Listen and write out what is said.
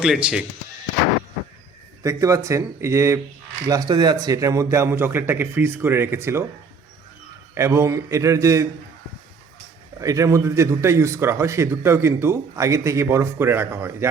Chocolate shake দেখতে পাচ্ছেন, এই যে গ্লাসটা যে আছে এটার মধ্যে আম্মু চকলেটটাকে ফ্রিজ করে রেখেছিল এবং এটার মধ্যে যে দুধটা ইউজ করা হয় সেই দুধটাও কিন্তু আগে থেকে বরফ করে রাখা হয়। যার